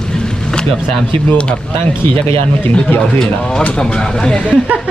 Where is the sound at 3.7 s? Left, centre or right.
Centre.